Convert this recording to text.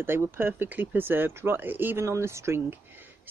They were perfectly preserved, right, even on the string.